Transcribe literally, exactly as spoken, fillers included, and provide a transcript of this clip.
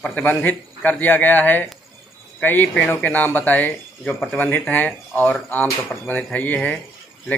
प्रतिबंधित कर दिया गया है। कई पेड़ों के नाम बताए जो प्रतिबंधित हैं और आम तो प्रतिबंधित है ही है।